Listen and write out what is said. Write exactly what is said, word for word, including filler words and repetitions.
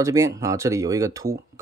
这边啊，这里有一个凸。